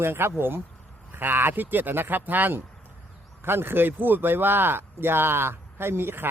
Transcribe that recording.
มืองครับผม ขาที่7นะครับท่าน ท่านเคยพูดไว้ว่าอย่าให้มีขา